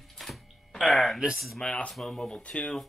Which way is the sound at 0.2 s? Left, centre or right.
Centre.